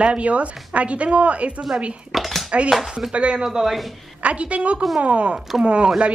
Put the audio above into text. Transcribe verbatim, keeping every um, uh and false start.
Labios. Aquí tengo estos labios. Ay, Dios, me está cayendo todo aquí. Aquí tengo como, como labios.